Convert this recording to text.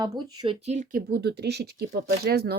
Мабуть, що тільки буду трішечки попозже знову.